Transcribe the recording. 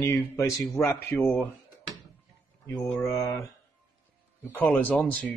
You basically wrap your collars onto